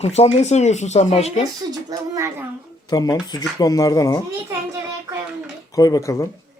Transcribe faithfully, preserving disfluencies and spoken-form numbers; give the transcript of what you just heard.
Kumsal, ne seviyorsun sen başka? Ben de sucuklu bunlardan. Tamam, sucuklu onlardan al. Şimdi tencereye koyalım bir. Koy bakalım.